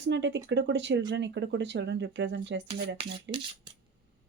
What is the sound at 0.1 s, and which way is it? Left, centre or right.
A woman's voice, right.